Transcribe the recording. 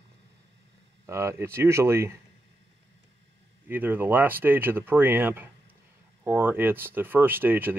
It's usually either the last stage of the preamp or it's the first stage of